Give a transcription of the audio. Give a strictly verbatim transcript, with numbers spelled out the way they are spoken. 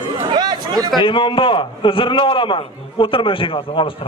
Mehmon bu, uzrini olaman. O'tirma shu yerga hozir, olishtirib.